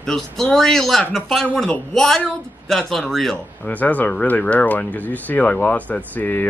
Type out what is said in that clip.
Those 3 left, and to find one in the wild, that's unreal. I mean, that's a really rare one because you see like Lost at Sea.